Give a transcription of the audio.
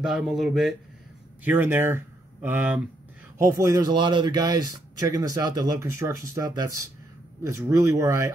About them a little bit here and there. Hopefully there's a lot of other guys checking this out that love construction stuff. That's really where